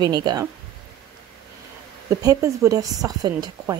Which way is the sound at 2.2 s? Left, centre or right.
Centre.